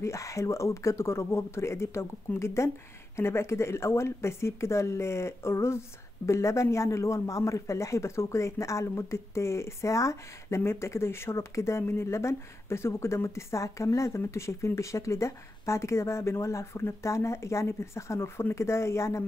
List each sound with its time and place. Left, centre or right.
0.0 s speech: left
10.6 s speech: left